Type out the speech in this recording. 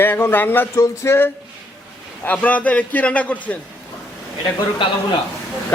এখন রান্না চলছে। আপনারা কি রান্না করছেন? এটা গরুর কালো ভুনা।